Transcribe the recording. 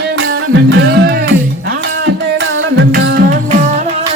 நானே.